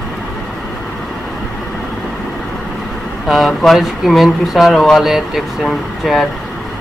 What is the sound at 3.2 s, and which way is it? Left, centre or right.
Speech, centre.